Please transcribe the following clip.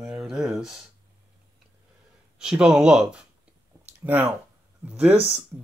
There it is. She Fell in Love. Now, this